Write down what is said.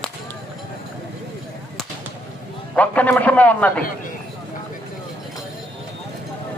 ఒక్క నిమిషము ఉన్నది.